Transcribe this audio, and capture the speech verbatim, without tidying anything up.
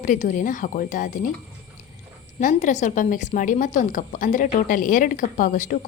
ಕೊಬ್ಬರಿ ತುರಿನ ಹಾಕೊಳ್ತಾ ಇದ್ದೀನಿ. ನಂತರ ಸ್ವಲ್ಪ ಮಿಕ್ಸ್ ಮಾಡಿ ಮತ್ತೊಂದು ಕಪ್, ಅಂದರೆ ಟೋಟಲ್ ಎರಡು ಕಪ್ ಆಗೋಷ್ಟು.